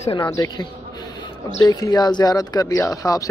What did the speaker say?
से ना देखें। अब देख लिया, ज़ियारत कर लिया आपसे।